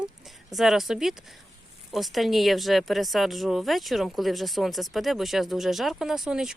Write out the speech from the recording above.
Зараз обід. Остальні я вже пересаджу вечором, коли вже сонце спаде, бо зараз дуже жарко на сонечку.